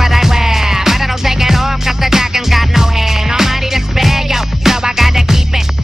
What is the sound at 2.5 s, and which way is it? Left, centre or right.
Music, centre.